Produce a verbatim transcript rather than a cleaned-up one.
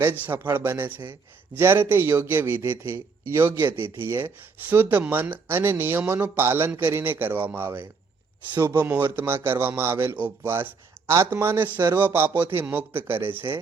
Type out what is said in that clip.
જ સફળ બને છે જ્યારે તે યોગ્ય વિધિથી, યોગ્ય તિથિએ, શુદ્ધ મન અને નિયમોનું પાલન કરીને કરવામાં આવે. શુભ મુહૂર્તમાં કરવામાં આવેલ ઉપવાસ આત્માને સર્વ પાપોથી મુક્ત કરે છે.